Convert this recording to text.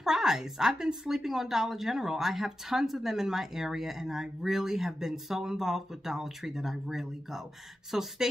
Surprise! I've been sleeping on Dollar General. I have tons of them in my area, and I really have been so involved with Dollar Tree that I rarely go. So stay